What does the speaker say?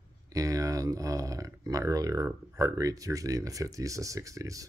And my earlier heart rate's usually in the 50s to 60s.